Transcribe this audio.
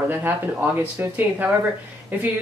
That happened August 15th. However, if you